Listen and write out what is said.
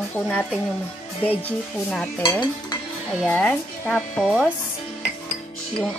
Po natin yung veggie po natin. Ayan. Tapos, yung